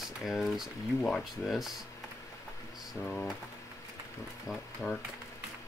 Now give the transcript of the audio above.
As you watch this. So, dark.